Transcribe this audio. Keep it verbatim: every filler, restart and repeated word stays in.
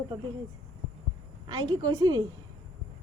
দেখাইছে। আমি কি কইছি নি?